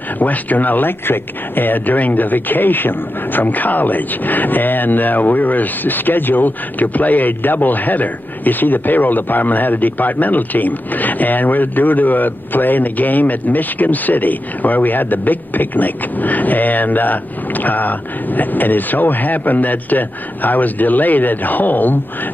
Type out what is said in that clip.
Western Electric during the vacation from college, and we were scheduled to play a doubleheader. You see, the payroll department had a departmental team, and we were due to play in a game at Michigan City, where we had the big picnic. And it so happened that I was delayed at home.